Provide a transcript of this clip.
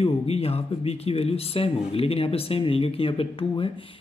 होगी, यहाँ पे b की वैल्यू सेम होगी, लेकिन यहाँ पे सेम नहीं क्योंकि यहाँ पे 2 है।